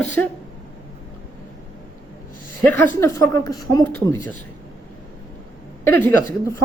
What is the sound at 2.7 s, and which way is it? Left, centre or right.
Speech, centre.